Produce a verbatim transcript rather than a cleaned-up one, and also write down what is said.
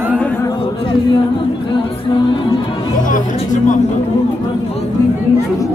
Bu axırıncı mahnı.